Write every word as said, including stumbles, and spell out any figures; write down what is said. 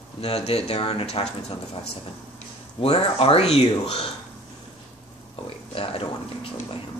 No, there, there aren't attachments on the five seven. Where are you? Oh wait, uh, I don't want to get killed by him.